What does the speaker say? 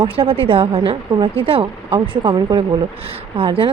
মশলাপাতি দেওয়া হয় না। তোমরা কি দাও? অবশ্যই কমেন্ট করে বলো। আর জানো।